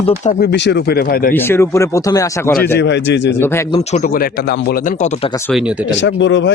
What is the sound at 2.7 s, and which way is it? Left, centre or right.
Speech, left.